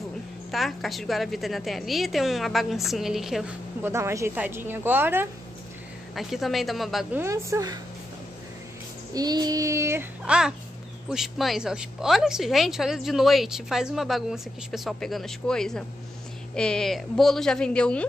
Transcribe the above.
Tá? Caixa de Guaravita ainda tem ali. Tem uma baguncinha ali que eu vou dar uma ajeitadinha agora. Aqui também dá uma bagunça. E... Ah, os pães, ó. Olha isso, gente, olha de noite. Faz uma bagunça aqui, os pessoal pegando as coisas. É, bolo já vendeu um.